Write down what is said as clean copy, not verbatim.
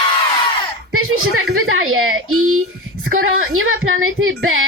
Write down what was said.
Też mi się tak wydaje. I skoro nie ma planety B,